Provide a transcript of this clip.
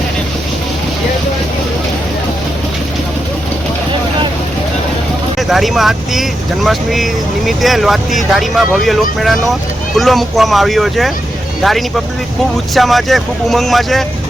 ધારીમાં આજથી જન્માષ્ટમી નિમિત્તે આજથી ધારીમાં ભવ્ય લોકમેળાનો ખુલ્લો મૂકવામાં આવ્યો છે. ધારીની પબ્લિક ખૂબ ઉત્સાહમાં છે, ખૂબ ઉમંગમાં છે.